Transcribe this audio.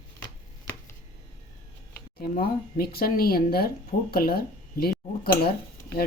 તેમાં મિક્સરની અંદર food colour, લીલો food colour add.